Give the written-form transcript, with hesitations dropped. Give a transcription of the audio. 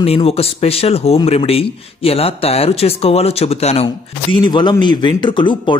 నేను ఒక special home remedy ఎలా తయారు చేసుకోవాలో చెబుతాను. దీనివల్ల మీ వెంట్రుకలు.